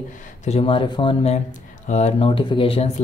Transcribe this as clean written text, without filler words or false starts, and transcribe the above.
तो जो हमारे फ़ोन में नोटिफिकेशंस।